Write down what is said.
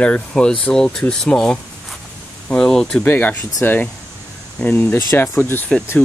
Was a little too small, or a little too big I should say, and the shaft would just fit too